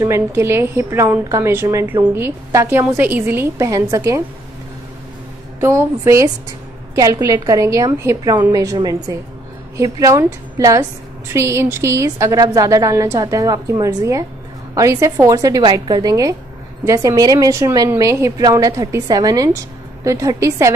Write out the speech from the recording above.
Measurement के लिए hip round का मेजरमेंट लूँगी ताकि हम उसे इजीली पहन सकें। तो वेस्ट कैलकुलेट करेंगे हम hip round measurement से। Hip round plus 3 inch की ईज, अगर आप ज़्यादा डालना चाहते हैं तो आपकी मर्ज़ी है, और इसे 4 से डिवाइड कर देंगे। जैसे मेरे मेजरमेंट में हिप राउंड है 37 इंच, तो 37।